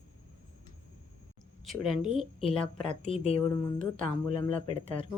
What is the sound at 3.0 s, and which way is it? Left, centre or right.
Speech, centre.